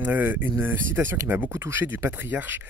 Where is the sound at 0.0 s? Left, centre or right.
Right.